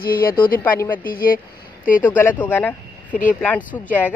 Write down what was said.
या 2 दिन पानी मत दीजिए, तो ये तो गलत होगा ना, फिर ये प्लांट सूख जाएगा।